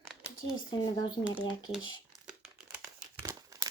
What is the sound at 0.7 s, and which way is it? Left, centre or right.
Speech, centre.